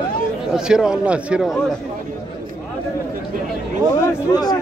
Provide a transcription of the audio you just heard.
سيروا على الله، سيروا على الله.